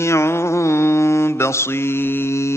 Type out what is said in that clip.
بصير.